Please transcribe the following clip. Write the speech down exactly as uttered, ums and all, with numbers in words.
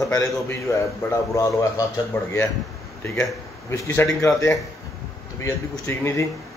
पहले तो अभी जो है बड़ा बुरा हाल हुआ है, खत बढ़ गया है, ठीक है। अब इसकी सेटिंग कराते हैं, तबीयत भी कुछ ठीक नहीं थी।